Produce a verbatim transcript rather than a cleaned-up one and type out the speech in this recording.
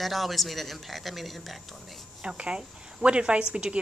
That always made an impact. That made an impact on me. Okay. What advice would you give?